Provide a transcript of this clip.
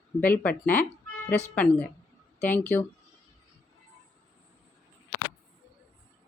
Bell பட்டனை press பண்ணுங்கள். Thank you.